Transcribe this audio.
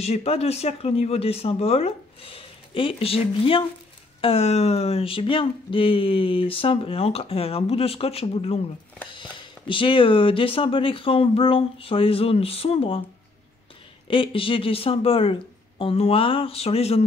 J'ai pas de cercle au niveau des symboles et j'ai bien des symboles, un bout de scotch au bout de l'ongle. J'ai des symboles écrits en blanc sur les zones sombres et j'ai des symboles en noir sur les zones.